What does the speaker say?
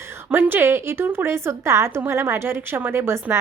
म्हणजे इथून पुढे सुद्धा तुम्हाला माझ्या रिक्षामध्ये बसणार.